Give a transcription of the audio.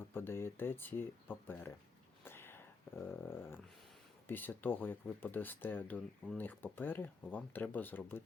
Подаєте ці папери. Після того, як ви подасте до них папери, вам треба зробити.